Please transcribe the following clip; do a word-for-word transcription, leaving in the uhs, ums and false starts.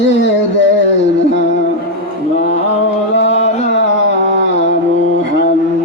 সাইয়্যিদিনা মাওলানা।